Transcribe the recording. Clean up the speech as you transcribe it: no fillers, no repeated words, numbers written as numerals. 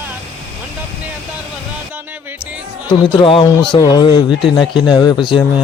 મંડપની અંદર વરરાજાને વીંટી. તો મિત્રો, આ હું સૌ હવે વીંટી નાખીને હવે પછી અમે.